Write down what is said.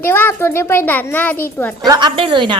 แต่ว่าตัวนี้ไปด่านหน้าดีกว่า เราอัพได้เลยนะ